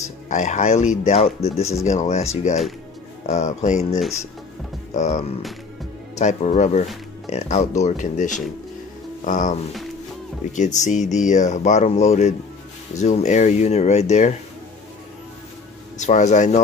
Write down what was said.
I highly doubt that this is gonna last you guys playing this type of rubber in outdoor condition. We could see the bottom loaded Zoom Air unit right there. As far as I know,